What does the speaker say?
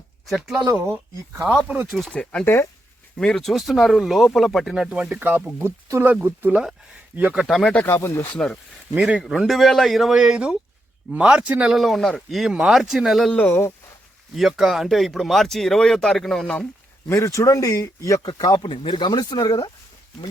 చెట్లలో ఈ కాపును చూస్తే, అంటే మీరు చూస్తున్నారు లోపల పట్టినటువంటి కాపు, గుత్తుల గుత్తుల ఈ యొక్క టమాటా కాపును చూస్తున్నారు. మీరు 2025 మార్చి నెలలో ఉన్నారు. ఈ మార్చి నెలల్లో ఈ యొక్క, అంటే ఇప్పుడు మార్చి 20వ తారీఖున ఉన్నాం. మీరు చూడండి ఈ యొక్క కాపుని మీరు గమనిస్తున్నారు కదా.